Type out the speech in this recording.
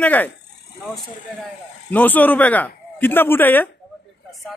कितने का है? 900 रुपये का आएगा. 900 रुपये का. कितना फुट है ये?